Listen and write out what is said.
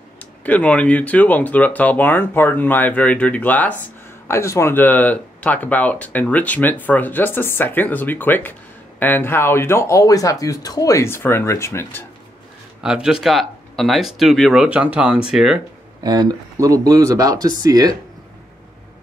Good morning, YouTube. Welcome to the Reptile Barn. Pardon my very dirty glass. I just wanted to talk about enrichment for just a second. This will be quick. And how you don't always have to use toys for enrichment. I've just got a nice dubia roach on tongs here, and Little Blue's about to see it.